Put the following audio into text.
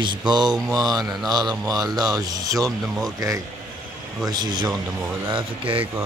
Bouwman en allemaal daar, John de Mol, kijk. Waar is die John de Mol? Even kijken.